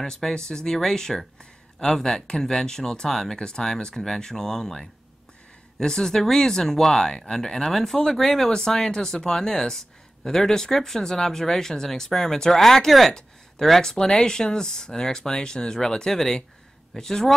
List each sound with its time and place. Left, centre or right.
0.0 s speech: centre